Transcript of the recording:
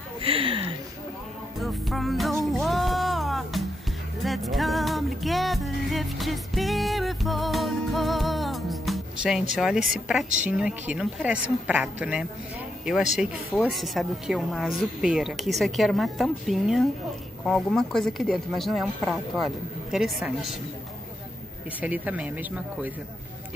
From the war, let's come together, lift your spirit for the cause. Gente, olha esse pratinho aqui. Não parece um prato, né? Eu achei que fosse, sabe o que? Uma azupeira. Que isso aqui era uma tampinha com alguma coisa aqui dentro, mas não é um prato, olha. Interessante. Esse ali também é a mesma coisa.